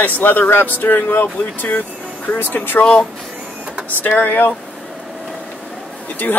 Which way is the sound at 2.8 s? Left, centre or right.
Left.